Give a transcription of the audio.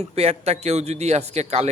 পেয়ারটা কেউ যদি আজকে কালেক্ট।